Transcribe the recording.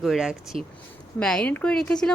করে রাখছি। ম্যারিনেট করে রেখেছিলাম।